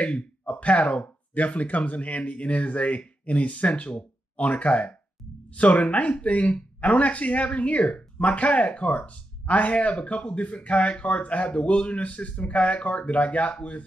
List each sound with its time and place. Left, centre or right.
0.0 s speech: left